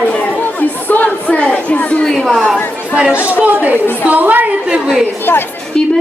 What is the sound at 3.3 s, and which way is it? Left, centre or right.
A woman's voice, right.